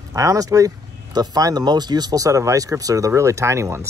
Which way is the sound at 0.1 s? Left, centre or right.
Centre.